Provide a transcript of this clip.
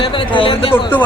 ട്രോളിന്റെ തൊട്ട്.